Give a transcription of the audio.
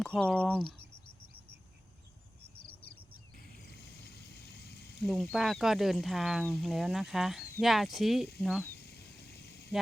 ครอง ลุงป้าก็เดินทางแล้วนะคะย่าชิเนาะ